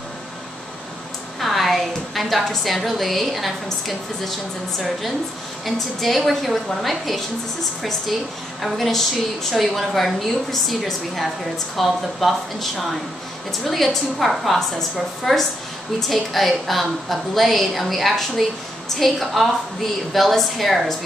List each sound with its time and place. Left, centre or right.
1.4 s a woman's voice: centre
8.5 s a woman's voice: centre